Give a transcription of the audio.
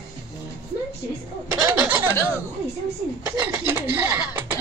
Munchies 不会相信这是燕麦。